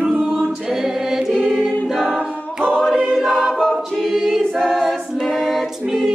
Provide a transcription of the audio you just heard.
Rooted in the holy love of Jesus, let me.